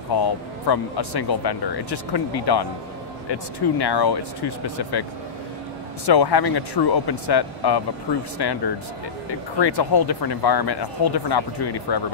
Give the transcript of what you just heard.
From a single vendor. It just couldn't be done. It's too narrow, it's too specific. So having a true open set of approved standards, it creates a whole different environment, a whole different opportunity for everybody.